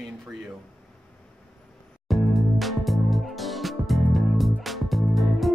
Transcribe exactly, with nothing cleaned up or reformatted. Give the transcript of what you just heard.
For you.